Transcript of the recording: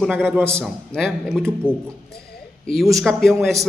Na graduação, né? É muito pouco. E usucapião extra.